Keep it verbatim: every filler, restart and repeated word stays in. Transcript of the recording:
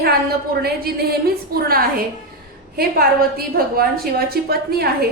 अन्नपूर्णे, जी नेहमीच पूर्ण आहे, हे पार्वती, भगवान शिवाची पत्नी आहे.